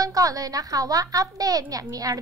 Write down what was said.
กันก่อนเลยนะคะว่าอัปเดตเนี่ยมีอะไร